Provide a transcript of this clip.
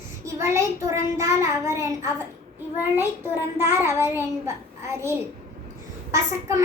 இவளைத் துறந்தார் அவர் என்பாரில். பசக்க.